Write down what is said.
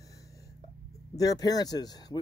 Their appearances.